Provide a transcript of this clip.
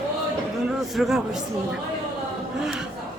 눈으로 들어가고 있습니다.